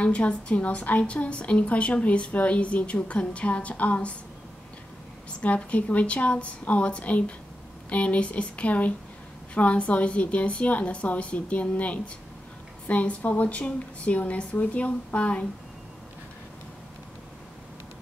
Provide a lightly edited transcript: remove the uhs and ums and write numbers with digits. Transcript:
Interested in those items, any question, please feel easy to contact us. Skype, Kik, WeChat, or WhatsApp. And this is Carrie from SewEasy.co and SewEasy.net. Thanks for watching. See you next video. Bye.